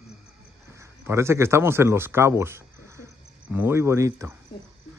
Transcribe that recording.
Parece que estamos en Los Cabos. Muy bonito.